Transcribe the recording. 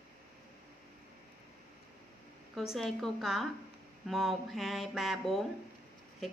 Câu C cô có 1, 2, 3, 4. Thì